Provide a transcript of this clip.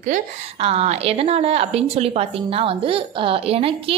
எதனால் அப்படின்னு சொல்லி பார்த்தீங்கன்னா வந்து எனக்கே.